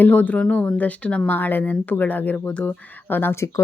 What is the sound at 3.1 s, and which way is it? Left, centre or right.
Speech, left.